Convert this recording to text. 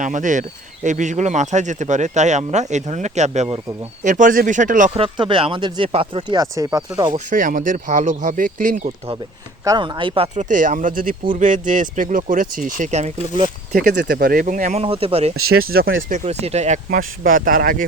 আমাদের এই বিষগুলো মাথায় যেতে পারে, তাই আমরা এই ধরনের ক্যাপ ব্যবহার করব। এরপর যে বিষয়টা লক্ষ্য রাখতে হবে, আমাদের যে পাত্রটি আছে এই পাত্রটা অবশ্যই আমাদের ভালোভাবে ক্লিন করতে হবে, কারণ এই পাত্রতে আমরা যদি পূর্বে যে স্প্রেগুলো করেছি সেই কেমিক্যালগুলো থেকে যেতে পারে এবং এমন হতে পারে শেষ যখন স্প্রে করেছি এটা 1 মাস বা তার আগে।